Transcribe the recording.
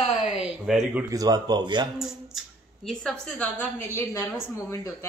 Very good किस बात पर हो गया? ये सबसे ज्यादा मेरे लिए नर्वस मोमेंट होता है।